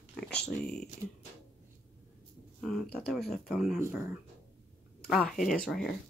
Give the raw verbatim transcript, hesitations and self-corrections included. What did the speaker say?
Actually, uh, I thought there was a phone number. Ah, it is right here.